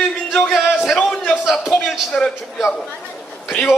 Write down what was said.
민족의 새로운 역사 통일 시대를 준비하고 그리고.